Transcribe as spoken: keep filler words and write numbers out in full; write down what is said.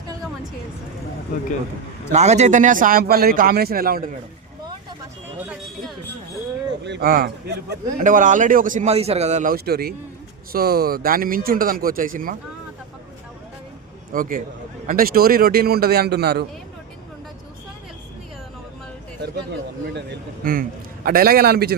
గా మంచిగా చేస్తారు. ఓకే. నాగ చైతన్య, సాయి పల్లవి కాంబినేషన్ ఎలా ఉంటుంది మేడం? బాగుంటుంది. ఫస్ట్ టైం నచ్చింది కదా. ఆ. అంటే వాళ్ళు ఆల్రెడీ ఒక సినిమా తీశారు కదా, love story. So దాన్ని మించి ఉంటుంది అనుకోవచ్చా ఈ సినిమా? ఆ, తప్పకుండా ఉంటుంది. ఓకే, అంటే స్టోరీ రొటీన్గా ఉంటుంది అంటున్నారు. ఏం రొటీన్ ఉండదు, చూస్తేనే తెలుస్తుంది కదా, నార్మల్. ఉమ్. ఆ డైలాగ్ ఎలా అనిపించింది?